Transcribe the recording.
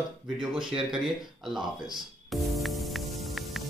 Video को share करिए। अल्लाह हाफिज़।